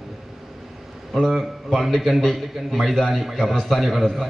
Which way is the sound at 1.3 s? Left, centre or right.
Centre.